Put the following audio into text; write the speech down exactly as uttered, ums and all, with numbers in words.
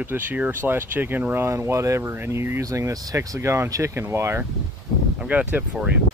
This year slash chicken run, whatever, and you're using this hexagon chicken wire, I've got a tip for you.